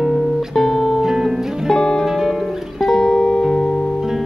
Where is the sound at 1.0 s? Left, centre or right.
Centre.